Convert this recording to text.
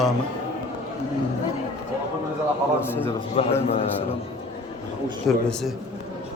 Türbesi.